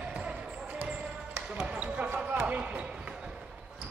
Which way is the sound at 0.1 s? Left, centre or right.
Right.